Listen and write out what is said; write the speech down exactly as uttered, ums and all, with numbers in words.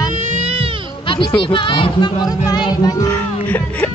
Habis ini Pak, tukang urut Pak.